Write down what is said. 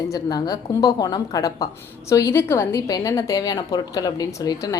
செஞ்சுருந்தாங்க, கும்பகோணம் கடப்பா. ஸோ இதுக்கு வந்து இப்போ என்னென்ன தேவையான பொருட்கள் அப்படின்னு சொல்லிட்டு நான்